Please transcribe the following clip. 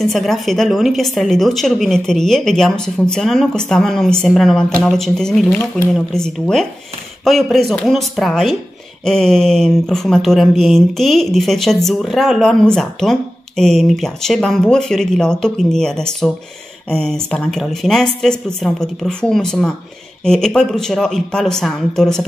Senza graffi ed aloni, piastrelle docce, rubinetterie, vediamo se funzionano, costavano mi sembra 99 centesimi l'uno, quindi ne ho presi due. Poi ho preso uno spray profumatore ambienti di Felce Azzurra, l'ho annusato e mi piace, bambù e fiori di loto, quindi adesso spalancherò le finestre, spruzzerò un po' di profumo, insomma, e poi brucerò il palo santo, lo sapete.